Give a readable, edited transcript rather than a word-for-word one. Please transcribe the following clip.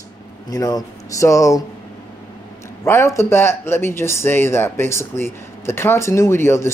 You know, so right off the bat, let me just say that basically the continuity of this